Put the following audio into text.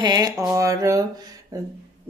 है और।